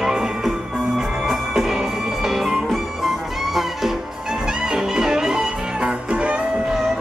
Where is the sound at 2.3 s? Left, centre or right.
Centre.